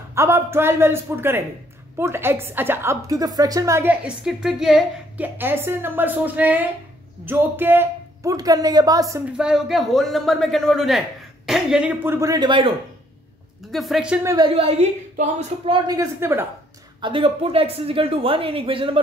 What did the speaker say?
अब आप trial values put करेंगे, पुट x, अच्छा अब क्योंकि फ्रैक्शन में आ गया, इसकी ट्रिक ये है कि ऐसे नंबर सोच रहे हैं जो कि पुट करने के बाद सिंप्लीफाई होकर होल नंबर में कन्वर्ट हो जाए, यानी कि पूरे पूरे डिवाइड हो, क्योंकि फ्रैक्शन में वैल्यू आएगी तो हम उसको प्लॉट नहीं कर सकते बेटा। अब देखो put x is equal to 1 in equation number।